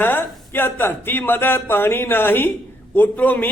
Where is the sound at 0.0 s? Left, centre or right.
Left.